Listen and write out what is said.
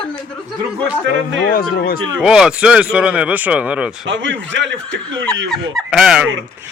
С другой стороны. Вот, с другой. Вот, з цієї сторони, ви що, народ? А вы взяли, втыкнули его.